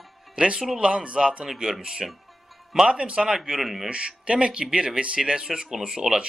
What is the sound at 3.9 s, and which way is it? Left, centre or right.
A man's voice, right.